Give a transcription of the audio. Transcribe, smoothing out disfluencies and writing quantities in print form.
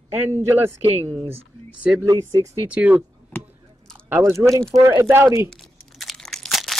Angeles Kings, Sibley 62. I was rooting for a Doughty.